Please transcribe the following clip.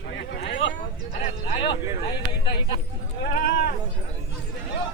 नाही हो. अरे नाही हो. नाही, नाही, इथं.